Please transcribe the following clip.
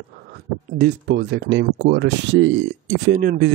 This project name Kuarashi. If anyone visit